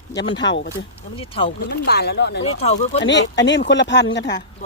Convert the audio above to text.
อย่ามันเท่าปะจิ มันที่เถ่าคือ มันบานแล้วเนาะ มันที่เถ่าคือคน อันนี้มันคนละพันกันค่ะ